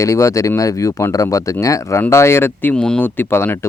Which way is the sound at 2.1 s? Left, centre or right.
Left.